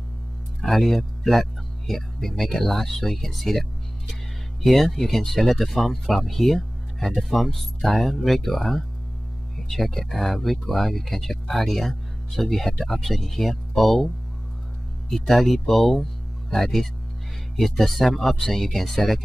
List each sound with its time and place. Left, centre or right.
0.6 s speech: centre
4.6 s speech: centre